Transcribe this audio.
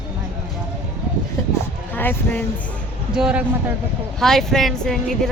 Hi friends. ಜೋರಾಗಿ ಮಾತಾಡಬೇಕು. Hi friends, ಹೆಂಗಿದ್ದೀರಾ?